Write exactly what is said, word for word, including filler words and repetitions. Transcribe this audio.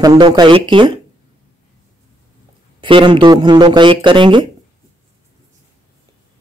फंदों का एक किया, फिर हम दो फंदों का एक करेंगे।